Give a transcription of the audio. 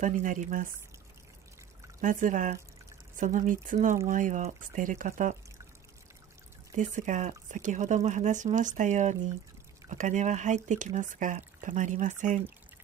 になります。まずはその3つの思いを捨てること。ですが、先ほども話しましたように、お金は入ってきますが、たまりません。